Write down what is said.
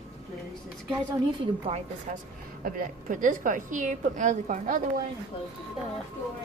Guys, I wonder if you could buy this house. I'd be like, put this car here, put my other car another one, and close the door.